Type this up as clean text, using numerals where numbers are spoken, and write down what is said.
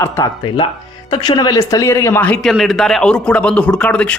ಅರ್ಥ ಆಗ್ತಾ ಇಲ್ಲ. ತಕ್ಷಣವೇ ಅಲ್ಲಿ ಸ್ಥಳೀಯರಿಗೆ ಮಾಹಿತಿಯನ್ನು ನೀಡಿದ್ದಾರೆ. ಅವರು ಕೂಡ ಬಂದು ಹುಡುಕಾಡೋದಕ್ಕೆ.